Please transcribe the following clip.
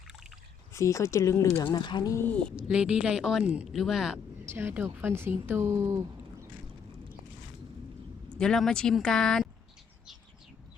สีเขาจะเหลืองๆนะคะนี่ Lady Lion หรือว่าชาดอกฟันสิงโต เดี๋ยวเรามาชิมกัน